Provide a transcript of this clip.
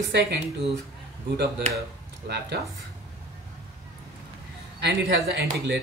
Second to boot up the laptop, and it has the antiglare